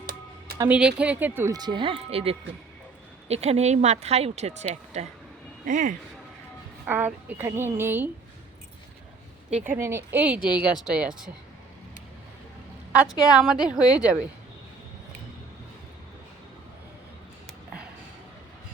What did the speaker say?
আমি রেখে রেখে তুলছি। হ্যাঁ, এই দেখুন, এখানে এই মাথায় উঠেছে একটা। হ্যাঁ, আর এখানে নেই, এখানে নেই, এই যে এই গাছটাই আছে। আজকে আমাদের হয়ে যাবে।